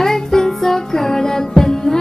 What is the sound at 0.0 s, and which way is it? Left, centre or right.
Music, centre.